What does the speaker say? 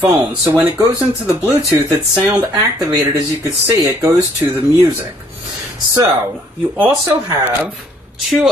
Phone. So when it goes into the Bluetooth, it's sound activated. As you can see, it goes to the music. So you also have two